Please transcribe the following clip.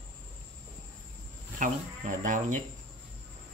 Thống là đau nhức.